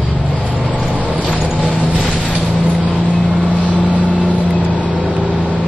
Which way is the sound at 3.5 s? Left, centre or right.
Left.